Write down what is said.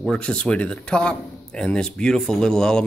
Works its way to the top, and this beautiful little element.